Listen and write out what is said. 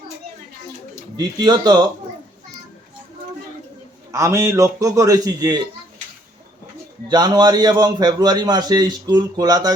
দ্বিতীয়ত, আমি লক্ষ্য করেছি যে জানুয়ারি এবং ফেব্রুয়ারি মাসে স্কুল খোলা।